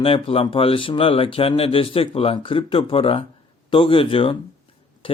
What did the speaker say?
Yapılan paylaşımlarla kendine destek bulan kripto para Dogecoin.